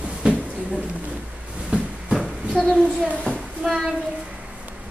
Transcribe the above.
Turuncu, mavi.